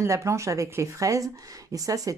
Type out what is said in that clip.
De la planche avec les fraises. Et ça, c'est